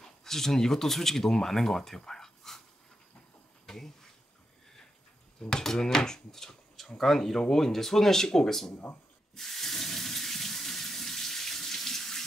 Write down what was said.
사실 저는 이것도 솔직히 너무 많은 것 같아요, 봐요. 네. 재료는 좀 더 잠깐 이러고 이제 손을 씻고 오겠습니다.